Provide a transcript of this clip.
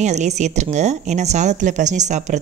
அதிலேயே சேர்த்துருங்க. ஏன்னா சாதத்தில் பிசைஞ்சு சாப்பிட்றது.